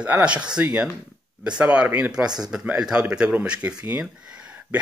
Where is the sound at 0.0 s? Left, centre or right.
Centre.